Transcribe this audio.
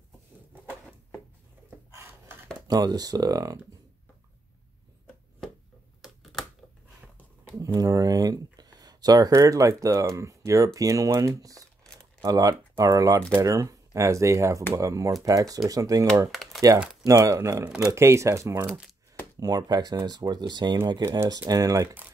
Oh, this, all right. So I heard like the European ones are a lot better, as they have more packs or something. Or yeah, no, the case has more packs and it's worth the same, I guess. And then like